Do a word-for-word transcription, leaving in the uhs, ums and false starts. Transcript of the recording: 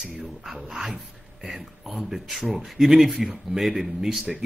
Still alive and on the throne. Even if you have made a mistake.